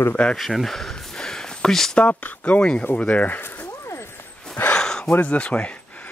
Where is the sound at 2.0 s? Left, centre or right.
Left.